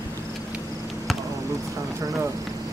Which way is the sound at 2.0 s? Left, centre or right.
Right.